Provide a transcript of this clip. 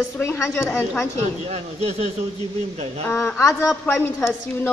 320. 按这些数据不用改它。 Other parameters you know.